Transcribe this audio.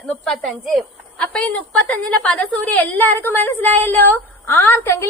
35. അപ്പൊ ഈ 35-ന്റെ പദസൂര്യ എല്ലാവർക്കും മനസ്സിലായല്ലോ? ആർക്കെങ്കിലും